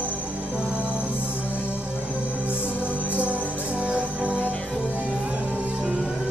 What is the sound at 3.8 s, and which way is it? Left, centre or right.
Music, right.